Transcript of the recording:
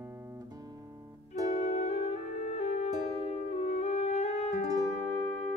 (no speech)